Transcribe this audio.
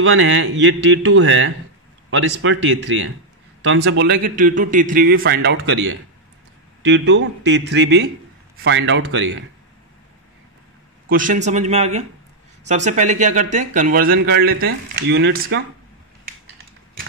T1 है, ये T2 है और इस पर T3 है। तो हमसे बोल रहे हैं कि T2 T3 भी फाइंड आउट करिए, T2 T3 भी फाइंड आउट करिए। क्वेश्चन समझ में आ गया। सबसे पहले क्या करते हैं, कन्वर्जन कर लेते हैं यूनिट्स का।